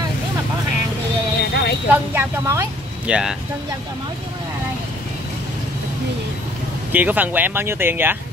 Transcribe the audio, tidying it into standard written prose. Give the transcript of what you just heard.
Nếu mà có hàng thì cân giao cho mối. Dạ. Cân giao cho mối chứ mới ra đây. Chị có phần của em bao nhiêu tiền vậy?